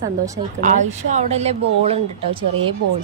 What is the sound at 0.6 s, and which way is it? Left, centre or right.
A woman's voice, right.